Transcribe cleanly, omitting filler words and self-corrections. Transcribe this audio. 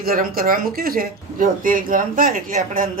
ગરમ કરવા મૂક્યું છે. જો તેલ ગરમ થાય એટલે આપણે અંદર.